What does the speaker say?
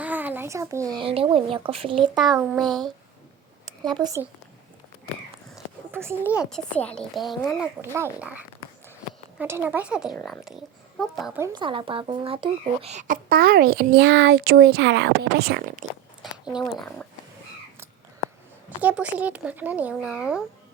လမ်းလျှောက်ပြီးရင်အိမ်ထဲဝင်ပြီးတော့ကော်ဖီလေးသောက်မယ်လာပူစီပူစီလေးကချစ်စရာလေးပဲငါနောက်ကိုလိုက်လာတာငါထင်တာဗိုက်ဆာတယ်လို့လားမသိဘူး။ဟုတ်ပါဘူးဗိုက်မဆာတော့ပါဘူး။ငါသူ့ကိုအသားတွေအများကြီးကျွေးထားတာပဲဗိုက်ဆာမသိဘူး။အိမ်ထဲဝင်လာအောင်မဒီကပူစီလေးဒီမှာခဏနေအောင်နော်။